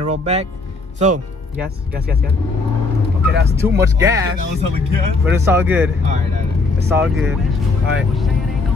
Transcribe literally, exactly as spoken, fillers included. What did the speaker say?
Roll back. So, gas, gas, gas, gas. Okay, that's too much gas. That was hella gas. But it's all good. All right, all right. It's all good. All right.